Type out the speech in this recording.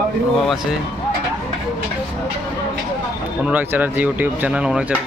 অনুভব আছে। Anurag Chatterjee YouTube channel, Anurag Chatterjee.